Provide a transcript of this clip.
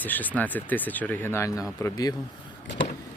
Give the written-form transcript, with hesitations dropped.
16 тисяч оригінального пробігу.